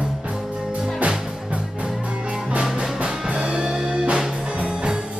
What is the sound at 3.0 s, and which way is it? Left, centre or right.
Music, right.